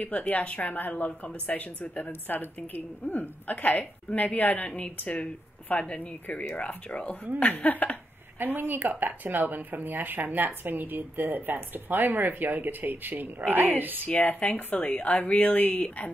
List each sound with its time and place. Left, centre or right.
0.0 s a woman's voice: left
5.9 s a woman's voice: left
8.4 s speech: right
14.0 s a woman's voice: left